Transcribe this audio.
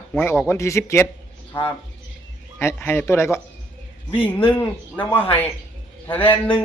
หวยออกวันที่ 17 ครับ ให้ตัวใดก็ วิ่งหนึ่งนำว่าให้แล่นหนึ่ง